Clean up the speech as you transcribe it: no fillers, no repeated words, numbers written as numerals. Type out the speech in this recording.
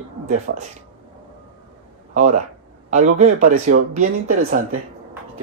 De fácil. Ahora, algo que me pareció bien interesante.